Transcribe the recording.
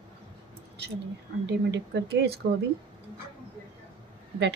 चलिए अंडे में डिप करके इसको अभी ब्रेड।